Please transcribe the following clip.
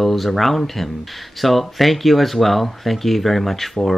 Those around him. So thank you as well. Thank you very much for